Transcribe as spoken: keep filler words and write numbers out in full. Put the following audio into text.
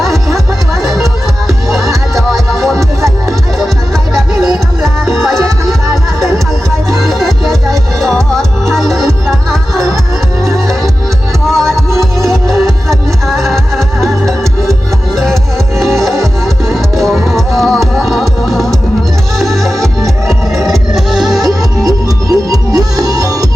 ให้ฮักมาตัวให้น้องมาจอยมาวนใส่ให้จบกันไปแบบไม่มีคำลาขอเช็ดน้ำตาละแสงบังไฟที่เสียใจขอทันตา ขอทิ้งสัญญา แม่ โอ้